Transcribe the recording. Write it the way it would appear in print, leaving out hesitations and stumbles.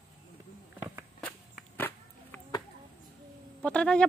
Potret aja.